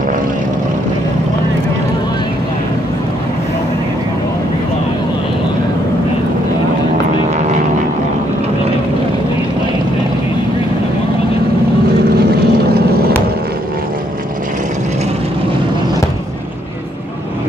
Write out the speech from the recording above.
(no speech)